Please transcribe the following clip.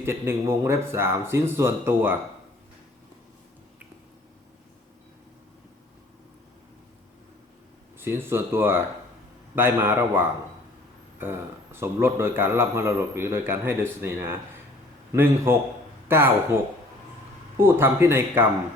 471 วงเล็บ 3 สินส่วนตัว สินส่วนตัว ได้มาระหว่าง สมรสโดยการรับมรดกหรือโดยการให้โดยเสน่หา 1696 ผู้ทำพินัยกรรม